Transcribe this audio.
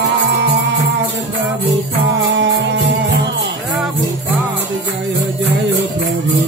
Prabhupada Prabhupada Jai Jai Prabhu.